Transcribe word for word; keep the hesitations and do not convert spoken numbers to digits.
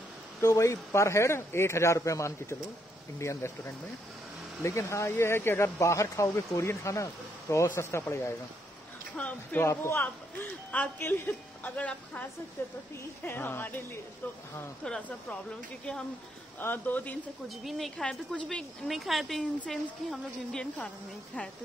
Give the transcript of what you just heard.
तो वही पर हेड एक हज़ार रुपये मान के चलो इंडियन रेस्टोरेंट में। लेकिन हाँ ये है कि अगर बाहर खाओगे कोरियन खाना तो और सस्ता पड़ जाएगा। हाँ, फिर तो आपको वो आप आपके लिए अगर आप खा सकते तो ठीक है, हाँ। हमारे लिए तो हाँ। थोड़ा सा प्रॉब्लम, क्योंकि हम दो दिन से कुछ भी नहीं खाए थे, कुछ भी नहीं खाए थे इन सेंस कि हम लोग इंडियन खाना नहीं खाए थे।